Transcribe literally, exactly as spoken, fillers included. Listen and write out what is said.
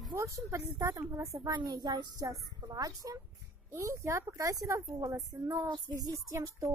В общем, по результатам голосования я сейчас в платье, и я покрасила волосы, но в связи с тем, что